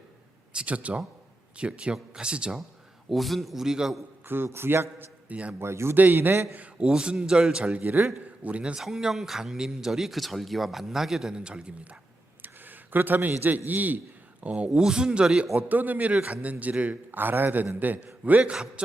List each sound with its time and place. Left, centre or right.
0.5 s a man's voice: right
3.1 s speech: centre
4.3 s a man's voice: right
5.3 s a man's voice: right
5.5 s a man's voice: right
6.0 s a man's voice: right
6.5 s a man's voice: right
6.8 s a man's voice: centre
7.8 s a man's voice: right
8.4 s a man's voice: centre
8.8 s speech: centre
12.4 s a sound: right
13.7 s a man's voice: right
15.7 s a man's voice: right